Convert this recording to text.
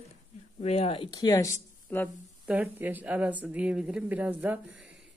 Veya 2 yaşla 4 yaş arası diyebilirim. Biraz da.